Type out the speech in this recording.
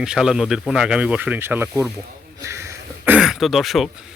ইনশাল্লাহ নদীর পোনা আগামী বছর ইনশাল্লাহ করব। তো দর্শক,